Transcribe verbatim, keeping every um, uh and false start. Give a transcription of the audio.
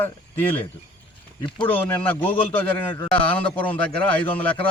తీయలేదు. ఇప్పుడు నిన్న గూగుల్తో జరిగినటువంటి ఆనందపురం దగ్గర ఐదు వందల ఎకరాలు.